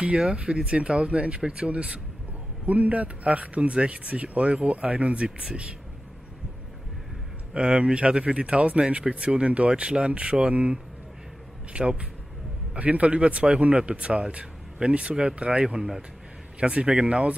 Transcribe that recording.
Hier für die 10.000er Inspektion ist 168,71 Euro. Ich hatte für die Tausender Inspektion in Deutschland schon, ich glaube, auf jeden Fall über 200 bezahlt, wenn nicht sogar 300. Ich kann es nicht mehr genau